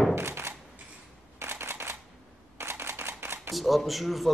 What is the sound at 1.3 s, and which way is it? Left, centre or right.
Shuffling cards, right.